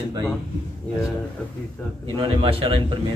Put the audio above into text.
भाई, इन्होंने माशाल्लाह इन पर।